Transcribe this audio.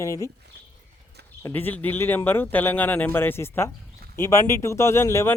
ఇది diesel, Delhi number, Telangana number వేసి ఇస్తా. ఈ బండి 2011.